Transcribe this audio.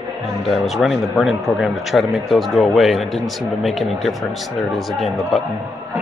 And I was running the burn-in program to try to make those go away, and it didn't seem to make any difference. There it is again, the button.